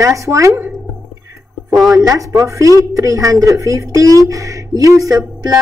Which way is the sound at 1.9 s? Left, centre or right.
Right.